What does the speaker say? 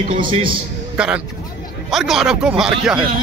कोशिश करण और गौरव को बाहर किया है।